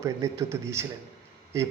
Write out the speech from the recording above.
নেতৃত্ব দিয়েছিলেন। এই।